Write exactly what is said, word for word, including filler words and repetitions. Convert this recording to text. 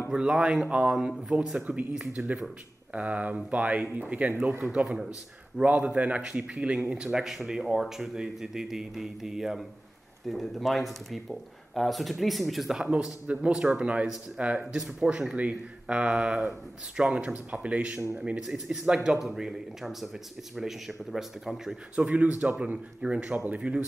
Relying on votes that could be easily delivered um, by, again, local governors, rather than actually appealing intellectually or to the, the, the, the, the, the, um, the, the, the minds of the people. Uh, so Tbilisi, which is the most, the most urbanized, uh, disproportionately uh, strong in terms of population. I mean, it's, it's, it's like Dublin, really, in terms of its, its relationship with the rest of the country. So if you lose Dublin, you're in trouble. If you lose